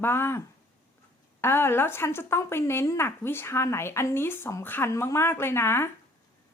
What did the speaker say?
บ้าง เออแล้วฉันจะต้องไปเน้นหนักวิชาไหน อันนี้สำคัญมาก ๆ เลยนะ